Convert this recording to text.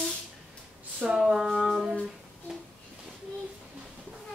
So.